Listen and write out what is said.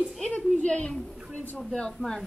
Niet in het museum Prinsenhof Delft, maar